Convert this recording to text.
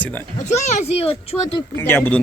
Сідай. А чого я з'їла? Чого ти Я буду.